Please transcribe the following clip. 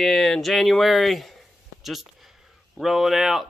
In January, just rolling out.